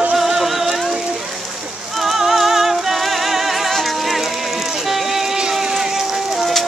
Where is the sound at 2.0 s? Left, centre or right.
Centre.